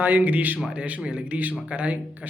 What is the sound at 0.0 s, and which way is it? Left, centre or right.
Speech, right.